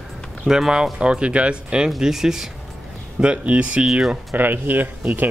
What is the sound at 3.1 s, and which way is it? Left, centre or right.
Speech, centre.